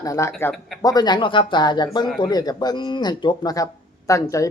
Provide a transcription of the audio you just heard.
นั่นละครับบ่เป็นหยังเนาะครับถ้าอยากเบิ่งตัวเลขก็เบิ่งให้จบนะครับ ตั้งใจ